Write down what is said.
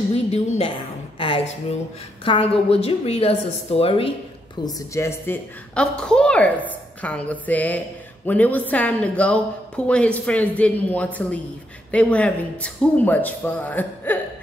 We do now? Asked Roo. Conga, would you read us a story? Pooh suggested. Of course, Conga said. When it was time to go, Pooh and his friends didn't want to leave. They were having too much fun.